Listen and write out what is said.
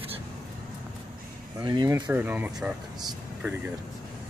I mean, even for a normal truck, it's pretty good.